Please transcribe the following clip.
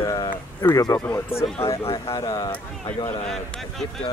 Here we go, Bill. So I got a hip.